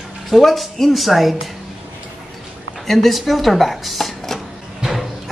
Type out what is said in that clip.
So what's inside in this filter box?